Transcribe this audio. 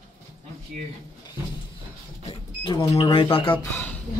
Thank you. Do one more ride back up.